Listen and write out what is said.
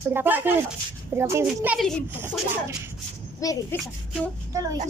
मैं चली गई। क्यों? चलो।